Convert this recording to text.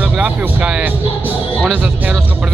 Koreografiju kaj je ona za europsko.